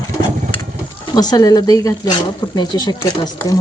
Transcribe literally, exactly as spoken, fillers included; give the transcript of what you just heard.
मसाल्याला दही घातल्यामुळं फुटण्याची शक्यता असते.